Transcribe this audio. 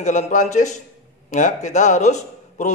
Peninggalan Prancis, ya, kita harus.